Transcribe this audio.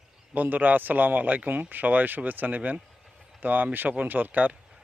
বন্ধুরা আসসালামু আলাইকুম, সবাই শুভেচ্ছা নেবেন। তো আমি স্বপন সরকার।